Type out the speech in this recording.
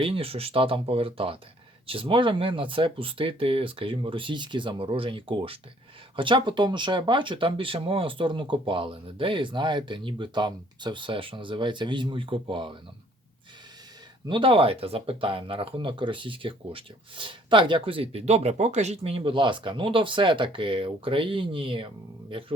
Щось Штатам повертати. Чи зможемо ми на це пустити, скажімо, російські заморожені кошти? Хоча, по тому, що я бачу, там більше мова в сторону копалини, де, і знаєте, ніби там це все, що називається, візьмуть копалину. Ну, давайте запитаємо на рахунок російських коштів. Так, дякую за відповідь. Добре, покажіть мені, будь ласка, ну до все-таки Україні, якщо